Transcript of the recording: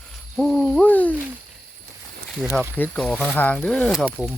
โอ้ย นี่ครับเห็ดก็ออกห่างๆเด้อครับผม